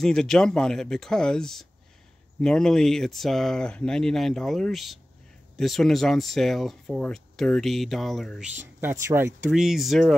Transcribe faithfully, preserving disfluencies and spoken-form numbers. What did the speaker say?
Need to jump on it because normally it's uh, ninety-nine dollars. This one is on sale for thirty dollars. That's right, three zero.